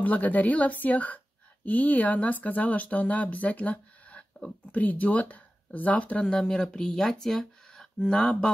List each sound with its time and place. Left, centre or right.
0.0 s a woman's voice: left; by 8.5 s centre